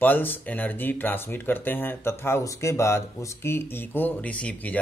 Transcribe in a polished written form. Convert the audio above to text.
Pulse energy transmit करते हैं तथा उसके बाद उसकी इको रिसीव की जाती।